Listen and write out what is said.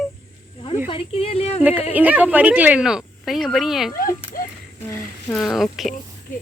இந்த அக்கா பறிக்கல இன்னும். பறிங்க பறிங்க. ஆ, ஓகே.